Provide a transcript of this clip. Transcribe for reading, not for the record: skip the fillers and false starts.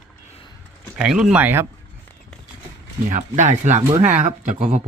แผงรุ่นใหม่ครับ นี่ครับ ได้ฉลากเบอร์5ครับจากกฟผ.